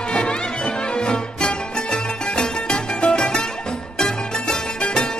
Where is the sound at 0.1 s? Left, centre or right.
Left.